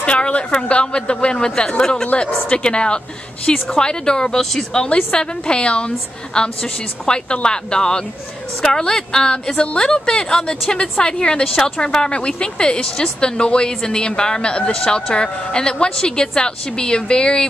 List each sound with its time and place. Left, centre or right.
0.0 s a sound: left
0.7 s speech: left; by 4.8 s centre
4.8 s speech: left